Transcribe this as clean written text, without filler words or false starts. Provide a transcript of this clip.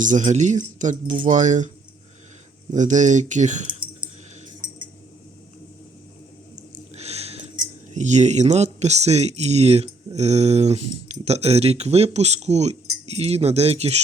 Взагалі так буває. На деяких є і надписи, і рік випуску, і на деяких.